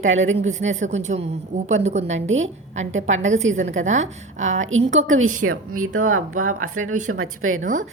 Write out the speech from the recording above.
Tailoring business కొంచెం ఊపందుకుందండి. అంటే పండగ సీజన్ కదా. ఇంకొక విషయం మీతో, అబ్బా అసలైన విషయం మర్చిపోయాను.